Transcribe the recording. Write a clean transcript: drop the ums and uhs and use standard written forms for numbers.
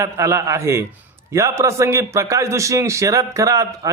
आला आहे. या प्रसंगी प्रकाश दुशिंग, शरद खरात.